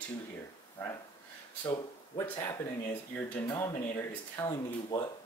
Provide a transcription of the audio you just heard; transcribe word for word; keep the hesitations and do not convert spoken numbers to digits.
two here, right? So what's happening is your denominator is telling you what